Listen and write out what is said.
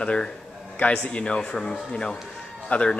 Other guys that you know from, you know, other